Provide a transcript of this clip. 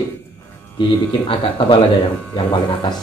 Dibikin agak tebal aja yang paling atas.